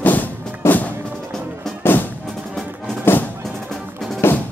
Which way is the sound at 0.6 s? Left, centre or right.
Left.